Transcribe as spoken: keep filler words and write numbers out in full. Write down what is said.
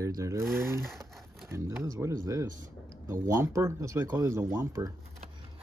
Delivery. And this is, what is this? The Whomper? That's what they call this, the Whomper.